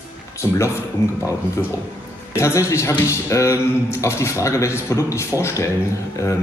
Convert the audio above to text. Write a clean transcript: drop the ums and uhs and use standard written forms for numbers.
zum Loft umgebauten Büro. Tatsächlich habe ich auf die Frage, welches Produkt ich vorstellen